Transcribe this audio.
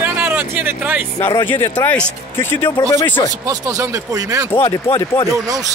Na rodinha de trás. Na rodinha de trás? O que que deu problema aí, senhor? Posso fazer um depoimento? Pode, pode, pode. Eu não